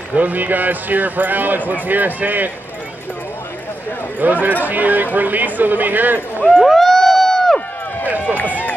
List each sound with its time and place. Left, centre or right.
0.1 s speech: right
4.2 s speech: right
6.6 s a sound: centre
8.4 s run: left